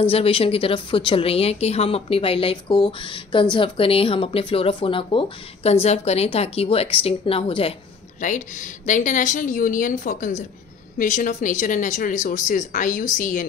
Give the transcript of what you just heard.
Conservation की तरफ चल रही हैं कि हम अपनी वाइल्ड लाइफ को कंजर्व करें, हम अपने फ्लोरा फोना को कंजर्व करें ताकि वो एक्सटिंक्ट ना हो जाए, right. The International Union for Conservation of Nature and Natural Resources IUCN।